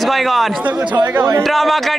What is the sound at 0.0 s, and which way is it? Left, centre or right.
A man's voice, centre.